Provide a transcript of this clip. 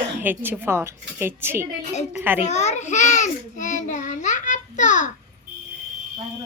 H for H Hari. For hen. Hen rana apta.